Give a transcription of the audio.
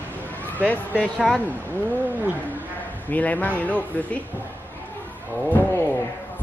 Space Station อู้ย มีอะไรมั่งเนี่ยลูก ดูสิ โอ้